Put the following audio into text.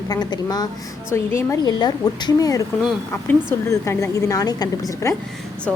பண்ணுறாங்க தெரியுமா? ஸோ இதே மாதிரி எல்லோரும் ஒற்றுமையாக இருக்கணும் அப்படின்னு சொல்கிறதுக்காண்டி தான் இது நானே கண்டுபிடிச்சிருக்கிறேன். ஸோ.